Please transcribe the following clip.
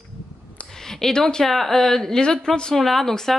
Et donc les autres plantes sont là, donc ça